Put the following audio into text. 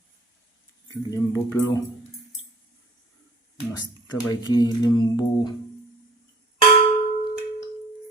लिंबू पिळू मस्तपैकी लिंबू.